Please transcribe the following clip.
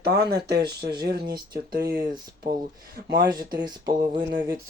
Сметана теж жирністю майже 3,5%.